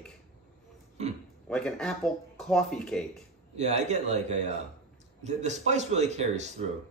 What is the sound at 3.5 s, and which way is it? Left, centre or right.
A man's voice, right.